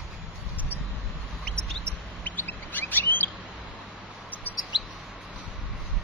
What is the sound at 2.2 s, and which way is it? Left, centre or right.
Bird, left.